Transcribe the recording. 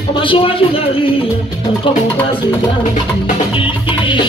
Ọmọ síwájú lẹ́rìí ẹ̀kọ́ mọ̀ pẹ́sìdẹ́ǹtì.